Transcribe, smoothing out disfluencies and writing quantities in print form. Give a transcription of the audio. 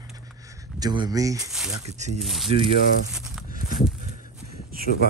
Doing me, y'all continue to do y'all. Sure.